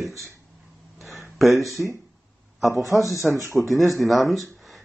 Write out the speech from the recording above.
Πέρυσι αποφάσισαν οι σκοτεινές δυνάμεις.